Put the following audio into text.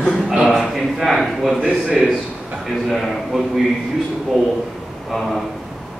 In fact, what this is, is what we used to call